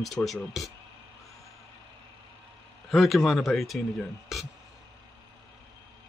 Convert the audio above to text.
Torso. Hurricanrana by 18 again.